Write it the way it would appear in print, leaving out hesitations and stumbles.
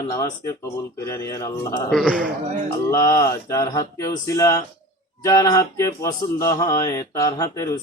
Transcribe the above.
নামাজকে কবুল করে নিয়েন আল্লাহ। আল্লাহ, যার হাতকে উসিলা, যার হাতকে পছন্দ হয় তার হাতের।